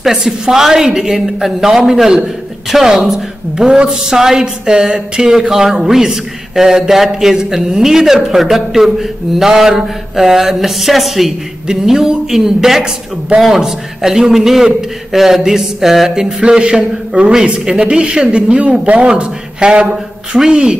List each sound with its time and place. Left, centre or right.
0.0 s a man's voice: centre
16.3 s a man's voice: centre